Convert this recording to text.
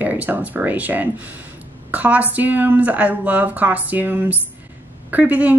Fairy tale inspiration. Costumes, I love costumes. Creepy things.